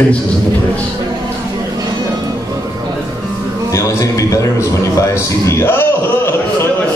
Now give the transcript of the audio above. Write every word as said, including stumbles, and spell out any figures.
Faces in the place. The only thing to be better is when you buy a C D. Oh!